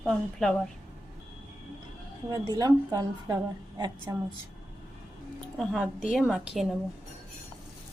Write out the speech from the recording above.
Cornflour. এবার দিলাম cornflour 1 চামচ। হাত দিয়ে মাখিয়ে নেব।